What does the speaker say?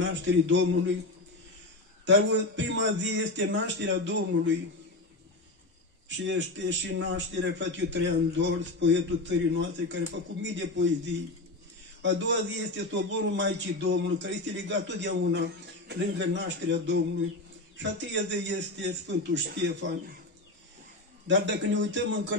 Nașterii Domnului. Dar prima zi este nașterea Domnului și este și nașterea fratelui Traian Dorz, poetul țării noastre, care a făcut mii de poezii. A doua zi este Soborul Maicii Domnului, care este legat totdeauna lângă nașterea Domnului. Și a treia zi este Sfântul Ștefan. Dar dacă ne uităm în